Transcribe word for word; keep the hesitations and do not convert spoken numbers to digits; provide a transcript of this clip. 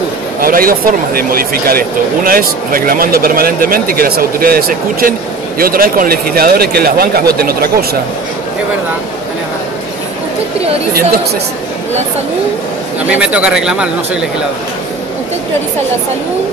Ahora hay dos formas de modificar esto. Una es reclamando permanentemente y que las autoridades escuchen, y otra es con legisladores que en las bancas voten otra cosa. Es verdad, tenés razón. Usted prioriza Y entonces, la salud. A mí me toca reclamar, no soy legislador. Usted prioriza la salud.